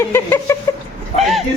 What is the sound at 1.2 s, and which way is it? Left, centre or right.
Speech, centre.